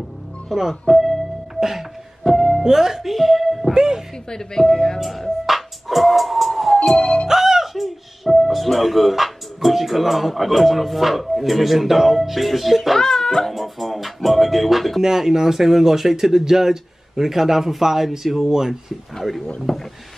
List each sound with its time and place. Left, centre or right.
0.5 s music: centre
2.6 s speech: centre
3.7 s speech: centre
4.3 s speech: centre
5.0 s music: centre
7.0 s music: left
7.2 s speech: centre
13.0 s a child's voice: centre
13.6 s music: centre
15.0 s speech: centre